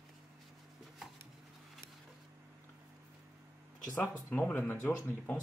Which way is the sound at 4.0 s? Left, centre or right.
Left.